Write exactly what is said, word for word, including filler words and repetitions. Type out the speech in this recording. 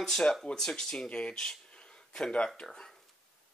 Concept with sixteen gauge conductor.